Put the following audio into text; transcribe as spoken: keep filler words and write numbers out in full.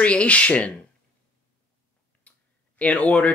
Creation in order.